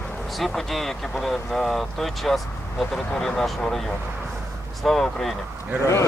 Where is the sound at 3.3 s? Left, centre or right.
Centre.